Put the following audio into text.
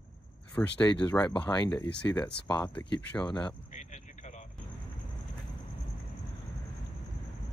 The first stage is right behind it. You see that spot that keeps showing up? Main engine cut off.